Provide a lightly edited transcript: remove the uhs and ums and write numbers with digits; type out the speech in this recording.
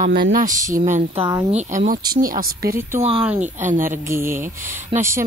Naší mentální, emoční a spirituální energii, naše.